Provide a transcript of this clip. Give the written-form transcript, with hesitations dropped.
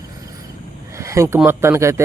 ఇంక మొత్తానికైతే.